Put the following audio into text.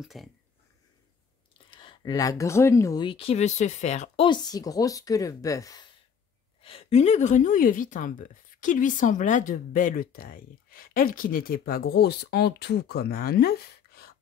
Fontaine. La grenouille qui veut se faire aussi grosse que le bœuf. Une grenouille vit un bœuf qui lui sembla de belle taille. Elle qui n'était pas grosse en tout comme un œuf.